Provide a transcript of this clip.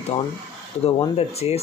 On to the one that says.